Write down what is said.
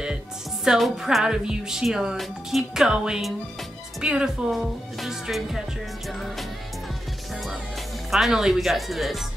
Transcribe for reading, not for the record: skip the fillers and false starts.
So proud of you, Siyeon. Keep going. It's beautiful. It's just Dreamcatcher in general. I love them. Finally, we got to this.